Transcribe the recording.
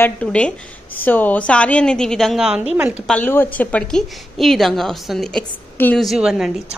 Today. So sorry అనేది ఈ విధంగా ఉంది. మనకి పళ్ళు వచ్చేప్పటికి ఈ విధంగా వస్తుంది. ఎక్స్క్లూజివ్ అనండి.